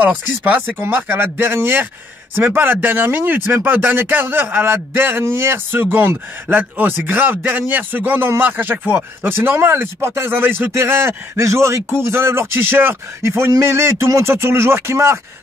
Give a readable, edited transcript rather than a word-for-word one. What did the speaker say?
Alors ce qui se passe, c'est qu'on marque à la dernière, c'est même pas à la dernière minute, c'est même pas au dernier quart d'heure, à la dernière seconde. Oh, c'est grave, dernière seconde, on marque à chaque fois. Donc c'est normal, les supporters ils envahissent le terrain, les joueurs ils courent, ils enlèvent leur t-shirt, ils font une mêlée, tout le monde saute sur le joueur qui marque.